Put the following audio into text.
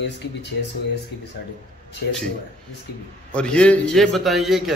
इसकी भी 600 है, इसकी भी 650 है, इसकी भी। और ये बताएं, ये क्या?